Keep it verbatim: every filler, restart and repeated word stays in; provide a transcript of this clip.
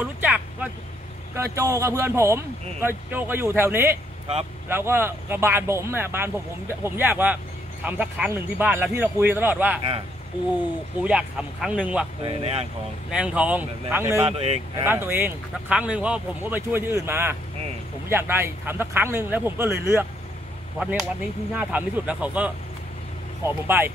รู้จักก็ ก็โจกับเพื่อนผม ก็โจก็อยู่แถวนี้ ครับ เราก็กระบาลผมเนี่ยบานผมผมผมอยากว่าทำสักครั้งหนึ่งที่บ้านแล้วที่เราคุยตลอดว่า กูกูอยากทำครั้งหนึ่งว่ะ ในในอ่างทอง ในอ่างทองครั้งหนึ่ง ในบ้านตัวเอง ในบ้านตัวเองสักครั้งหนึ่งเพราะผมก็ไปช่วยที่อื่นมา ผมอยากได้ทำสักครั้งหนึ่งแล้วผมก็เลยเลือก วัดนี้วัดนี้ที่น่าทำที่สุดแล้วเขาก็ ขอผมไป